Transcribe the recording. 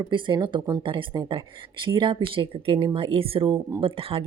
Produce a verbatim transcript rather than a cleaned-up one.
Rupees ಏನೋ ತೊಗೊತಾರೆ ಸ್ನೇಹಿತರೆ. ಕ್ಷೀರಾಭಿಷೇಕಕ್ಕೆ ನಿಮ್ಮ ಹೆಸರು ಮತ್ತು ಹಾಗೆ.